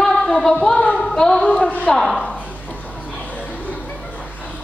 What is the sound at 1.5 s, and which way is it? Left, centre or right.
Speech, left.